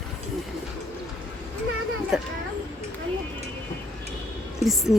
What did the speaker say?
বিসমিল্লাহ।